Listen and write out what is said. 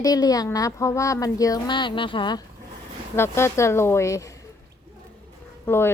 ได้เรียงนะ เพราะว่ามันเยอะมากนะคะ แล้วก็จะโรย โรย